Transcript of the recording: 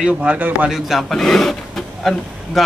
हो, बाहर का व्यापारी हो, एग्जाम्पल ये। और।